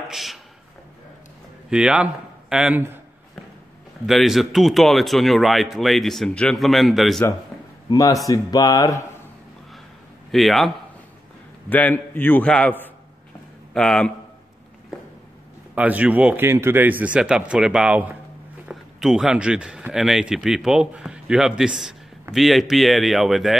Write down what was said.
Here, and there is a two toilets on your right, ladies and gentlemen. There is a massive bar here. Then you have, as you walk in, today is the setup for about 280 people. You have this VIP area over there.